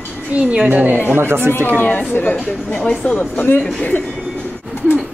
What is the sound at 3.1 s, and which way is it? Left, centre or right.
Speech, left.